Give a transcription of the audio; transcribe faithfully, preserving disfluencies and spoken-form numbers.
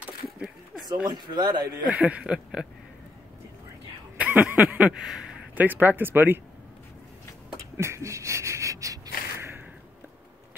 So much for that idea. Didn't work out. Takes practice, buddy.